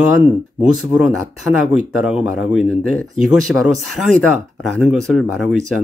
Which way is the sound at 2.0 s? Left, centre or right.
Centre.